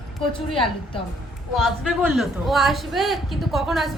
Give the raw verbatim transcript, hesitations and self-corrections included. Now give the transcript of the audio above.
কচুরি আলুর দম। ও আসবে বললো তো। ও আসবে, কিন্তু কখন আসবে?